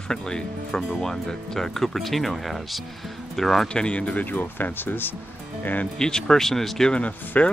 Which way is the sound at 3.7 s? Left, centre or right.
Left.